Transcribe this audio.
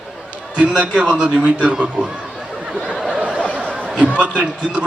ತಿನ್ನಕ್ಕೆ ಒಂದು ಲಿಮಿಟ್ ಇರಬೇಕು ಅಂತ. 28 ತಿಂದು.